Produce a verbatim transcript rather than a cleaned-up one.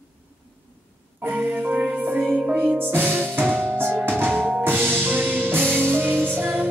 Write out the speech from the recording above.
Everything means nothing to me. Everything means nothing.